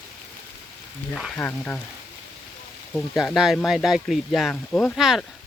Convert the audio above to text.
นี่แหละทางเรา คงจะได้ไม่ได้กรีดยาง โอ้ถ้า